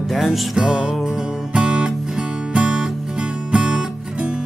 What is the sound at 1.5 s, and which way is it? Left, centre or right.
Music, right.